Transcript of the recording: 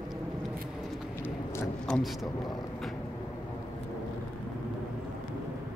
En Amstelpark.